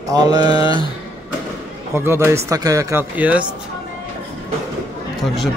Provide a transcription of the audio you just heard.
Ale pogoda jest taka, jaka jest. Także